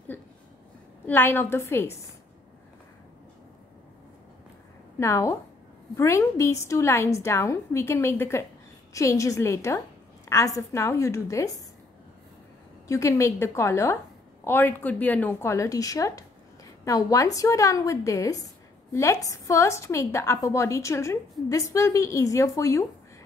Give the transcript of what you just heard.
line of the face. Now bring these two lines down. We can make the changes later. As of now, you do this. You can make the collar, or it could be a no collar t-shirt. Now once you are done with this, let's first make the upper body, children. This will be easier for you.